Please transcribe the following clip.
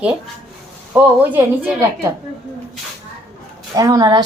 কে? ও ওই যে নিচের ব্যাগটা এখন আর।